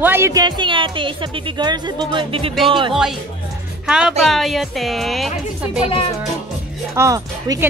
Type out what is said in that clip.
What are you guessing, ate? Is a baby girl or a baby boy? Baby boy. How about you, te? It's a baby girl. Oh, we can.